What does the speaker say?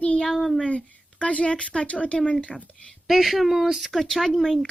Я вам покажу, як скачувати Майнкрафт. Пишемо "скачать Майнкрафт".